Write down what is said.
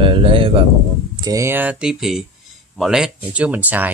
Lê và một cái tiếp thì mỏ led ngày trước mình xài.